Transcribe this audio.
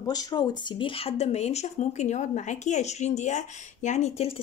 البشرة وتسيبيه لحد ما ينشف، ممكن يقعد معاكي 20 دقيقة، يعني تلت.